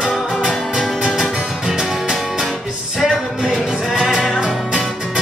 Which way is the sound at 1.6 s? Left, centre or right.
Centre.